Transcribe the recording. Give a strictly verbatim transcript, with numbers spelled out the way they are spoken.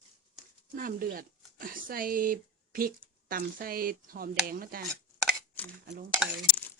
น้ำเดือด ใส่พริกตำใส่หอมแดงนะจ้า เอาลงไป